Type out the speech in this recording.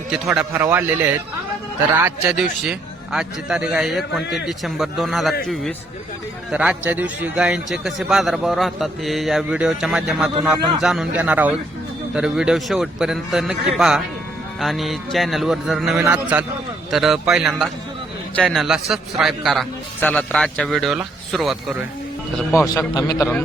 ते थोड्याफार वाढलेले आहेत. तर आजच्या दिवशी, आजची तारीख आहे 29 डिसेंबर 2024. तर आजच्या दिवशी गायींचे कसे बाजारभाव राहतात हे या व्हिडिओच्या माध्यमातून आपण जाणून घेणार आहोत. तर व्हिडिओ शेवटपर्यंत नक्की पहा आणि चॅनलवर जर नवीन असाल तर पहिल्यांदा चॅनलला सबस्क्राईब करा. चला तर आजच्या व्हिडिओला सुरुवात करूया. तर पाहू शकता मित्रांनो.